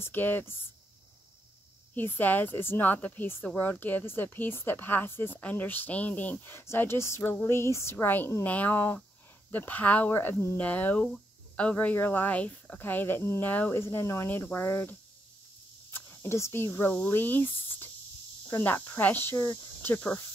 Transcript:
Gives, he says, is not the peace the world gives. It's a peace that passes understanding. So I just release right now the power of no over your life, okay? That no is an anointed word. And just be released from that pressure to perform.